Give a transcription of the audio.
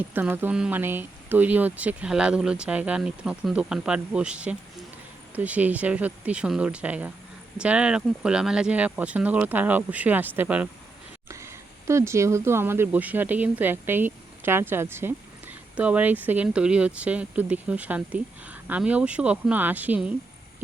নিত্য নতুন মানে তৈরি হচ্ছে খেলাধুলোর জায়গা, নিত্য নতুন দোকানপাট বসছে। তো সেই হিসাবে সত্যি সুন্দর জায়গা। যারা এরকম খোলামেলা জায়গা পছন্দ করো তারা অবশ্যই আসতে পারো। তো যেহেতু আমাদের বসিরহাটে কিন্তু একটাই চার্চ আছে, তো আবার এই সেকেন্ড তৈরি হচ্ছে, একটু দেখেও শান্তি। আমি অবশ্য কখনো আসিনি।